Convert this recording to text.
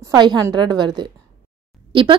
500 வருது. இப்போ